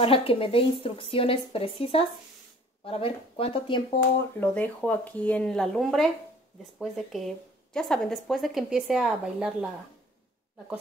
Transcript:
Para que me dé instrucciones precisas para ver cuánto tiempo lo dejo aquí en la lumbre después de que, ya saben, después de que empiece a bailar la.